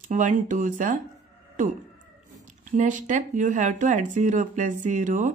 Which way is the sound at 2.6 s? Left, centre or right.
Right.